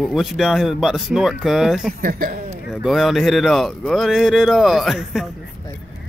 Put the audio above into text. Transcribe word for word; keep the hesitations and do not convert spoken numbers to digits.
What you down here about to snort, cuz? Yeah, go ahead and hit it up. Go ahead and hit it up. This is so disgusting.